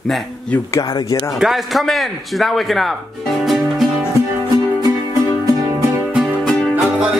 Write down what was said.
Nah, you gotta get up. Guys, come in. She's not waking up.